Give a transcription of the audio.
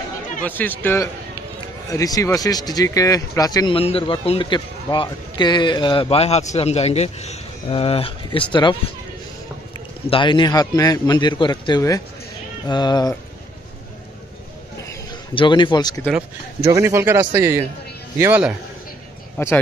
वशिष्ठ ऋषि वशिष्ठ जी के प्राचीन मंदिर व कुंड के बाएं हाथ से हम जाएंगे इस तरफ, दाहिने हाथ में मंदिर को रखते हुए जोगनी फॉल्स की तरफ। जोगनी फॉल का रास्ता यही है, ये वाला है। अच्छा।